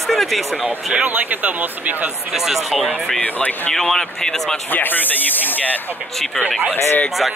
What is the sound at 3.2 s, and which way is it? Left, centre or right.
Speech, left.